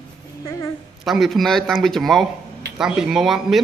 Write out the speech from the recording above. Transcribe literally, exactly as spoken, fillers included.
តាំងពីភ្នែកតាំងពីច្រមុះតាំងពីមាត់មាន។